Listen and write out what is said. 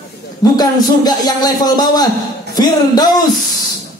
Bukan surga yang level bawah, Firdaus.